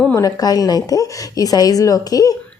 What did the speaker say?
మునక్కాయలను అయితే ఈ సైజులోకి.